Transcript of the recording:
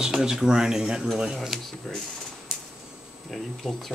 It's grinding it really. Oh, it needs to break. Yeah, you pulled through.